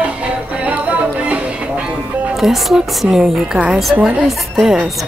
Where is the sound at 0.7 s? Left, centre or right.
Right.